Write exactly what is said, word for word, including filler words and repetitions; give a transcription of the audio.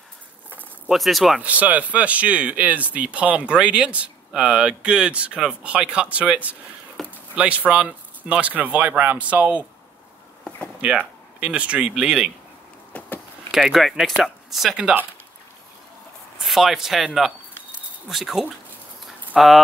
What's this one? So the first shoe is the Palm Gradient. Uh, good kind of high cut to it, lace front, nice kind of Vibram sole. Yeah, industry leading. Okay, great. Next up. Second up, five ten, uh, what's it called? Uh,